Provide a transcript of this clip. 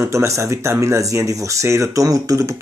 Não tomo essa vitaminazinha de vocês, eu tomo tudo porque